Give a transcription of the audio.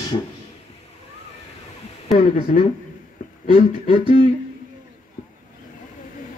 লিখেছিলেন। এটি।